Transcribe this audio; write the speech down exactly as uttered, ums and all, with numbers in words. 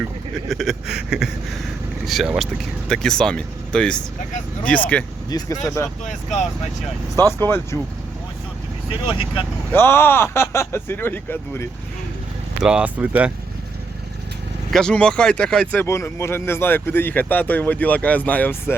І ще ваш такі, такі самі. Тобто диски, диски себе. Що то С К означає? Стас Ковальчук. Ось от тобі, Сереги Кадури. А, Сереги Кадурі. Здравствуйте. Кажу, махайте, хай це, бо може не знає, куди їхати. Та той воділа каже, знає все.